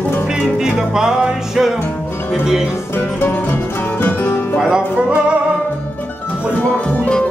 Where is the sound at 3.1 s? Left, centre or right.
Left.